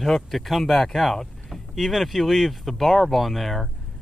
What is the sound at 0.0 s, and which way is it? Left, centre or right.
Speech, centre.